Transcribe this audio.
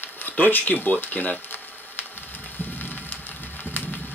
В точке Боткина.